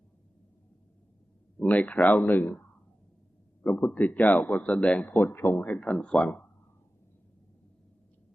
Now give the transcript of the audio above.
ในคราวหนึ่ง พระพุทธเจ้าก็แสดงโพชฌงค์ให้ท่านฟัง